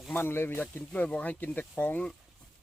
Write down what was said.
มันเลยไม่อยากกินกล้วยบอกให้กินแต่ของ